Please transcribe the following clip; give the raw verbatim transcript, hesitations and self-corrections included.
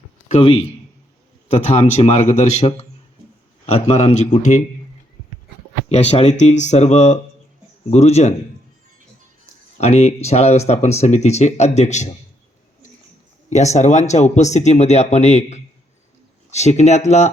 कवी तथा आमचे मार्गदर्शक आत्मारामजी कुठे, या शाळेतील सर्व गुरुजन आणि शाळा व्यवस्थापन समितीचे अध्यक्ष, या सर्वांच्या उपस्थितीमध्ये आपण एक शिकण्यातला.